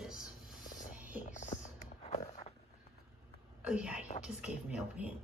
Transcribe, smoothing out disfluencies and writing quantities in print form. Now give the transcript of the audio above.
His face. Oh yeah, he just gave me a wink.